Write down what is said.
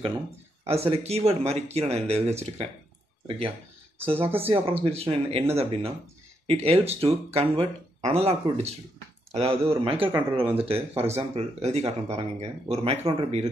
இருக்கணும். அது சில கீவேர்டு மாதிரி கீழே நான் எழுதி வச்சிருக்கிறேன். Okay, so successive approximation என்னது அப்படின்னா, it helps to convert analog to digital. அதாவது ஒரு மைக்ரோ கண்ட்ரோலர் வந்துட்டு, ஃபார் எக்ஸாம்பிள் எழுதி காட்டுறேன் பாருங்க. இங்கே ஒரு மைக்ரோ கண்ட்ரோலர் இப்படி.